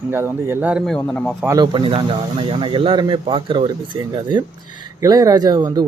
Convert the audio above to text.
அது வந்து எல்லாருமே வந்து நம்ம ஃபாலோ பண்ணி தாங்க ஆகணும். ஏன்னா எல்லாருமே பார்க்குற ஒரு விஷயங்க அது. இளையராஜா வந்து.